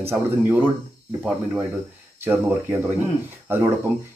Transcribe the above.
അവിടുത്തെ ന്യൂറോ ഡിപ്പാർട്ട്മെന്റുമായിട്ട് ചേർന്ന് വർക്ക് ചെയ്യാൻ തുടങ്ങി. അതിനോടൊപ്പം